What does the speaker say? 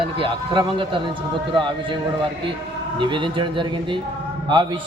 అక్రమంగా తరలించుకుపోతున్నారు. ఆ విషయం కూడా వారికి నివేదించడం జరిగింది. ఆ విషయం.